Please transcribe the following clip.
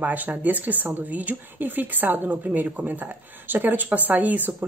Abaixo na descrição do vídeo e fixado no primeiro comentário. Já quero te passar isso.